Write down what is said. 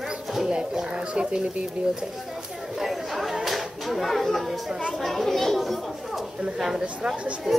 Lekker, wij zitten in de bibliotheek. En dan gaan we er straks een speel.